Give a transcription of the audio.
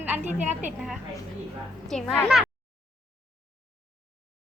อันที่ตีน่าติดนะคะ เก่งมาก